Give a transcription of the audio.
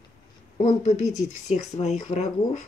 Он победит всех своих врагов.